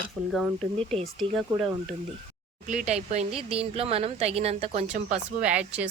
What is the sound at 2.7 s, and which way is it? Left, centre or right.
Speech, right.